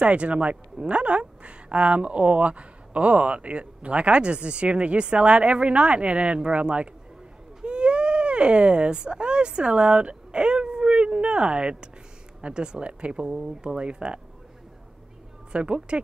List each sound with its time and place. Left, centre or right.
0.0 s speech: right
15.5 s speech: right